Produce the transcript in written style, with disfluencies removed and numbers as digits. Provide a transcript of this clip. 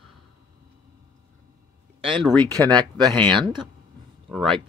And reconnect the hand right